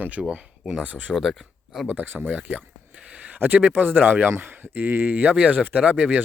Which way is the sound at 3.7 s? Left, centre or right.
Right.